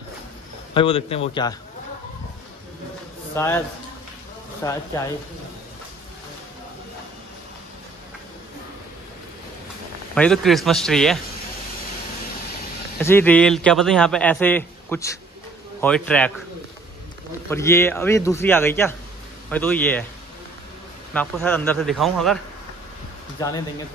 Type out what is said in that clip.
भाई वो देखते हैं वो क्या है, शायद क्या है भाई। तो क्रिसमस ट्री है, ऐसे ही रेल, क्या पता यहाँ पे ऐसे कुछ हो ट्रैक। और ये अभी दूसरी आ गई क्या भाई, तो ये है, मैं आपको शायद अंदर से दिखाऊं अगर जाने देंगे तो।